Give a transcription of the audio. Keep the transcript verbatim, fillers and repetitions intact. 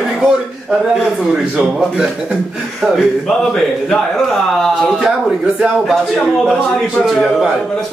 Rigori al Real Azzurri, insomma. Vabbè. Va bene. Ma va bene, dai, allora salutiamo, ringraziamo, baci, ci vediamo domani per, baci, sì, ci vediamo domani. Per la